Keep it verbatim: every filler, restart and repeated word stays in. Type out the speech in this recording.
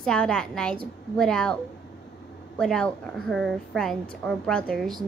Out at night without without her friends or brothers.